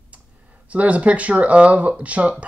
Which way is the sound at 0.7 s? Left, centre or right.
Right.